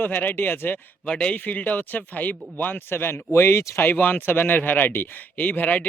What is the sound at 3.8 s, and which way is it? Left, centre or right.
Speech, left.